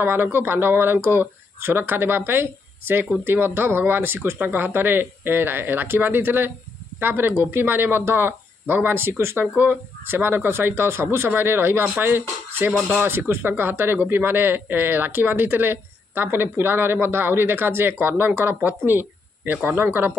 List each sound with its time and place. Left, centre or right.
0.0 s speech: right